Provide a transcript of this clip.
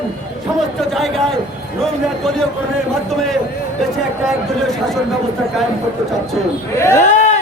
সমস্ত জায়গায় নোংরা দলীয়করণের মাধ্যমে দেশে একটা একদলীয় শাসন ব্যবস্থা কায়েম করতে চাচ্ছেন।